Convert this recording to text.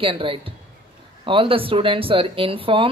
Can write. All the students are informed.